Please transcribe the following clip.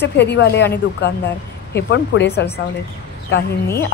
फेरीवाले आणि दुकानदार हे पण पुढे सरसावले. काहींनी.